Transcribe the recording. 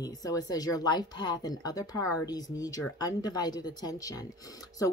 So it says your life path and other priorities need your undivided attention. So